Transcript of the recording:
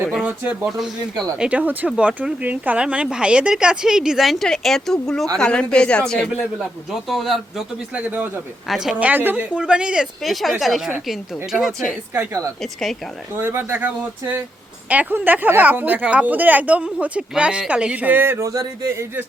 এরপর হচ্ছে bottle green colour. এটা হচ্ছে bottle green colour, মানে ভাইয়াদের কাছে এই ডিজাইনটার এতগুলো কালার পেয়ে যাচ্ছে। অ্যাভেলেবেল আপু, যত যার যত পিস লাগে দেওয়া যাবে। আচ্ছা, একদম কুরবানির স্পেশাল কালেকশন কিন্তু, ঠিক এটা হচ্ছে আছে? Sky colour. Sky colour. তো এবার দেখাবো হচ্ছে এখন দেখাবো আপুদের একদম হচ্ছে ক্রাশ কালেকশন। ঈদে, রোজার ঈদে এই।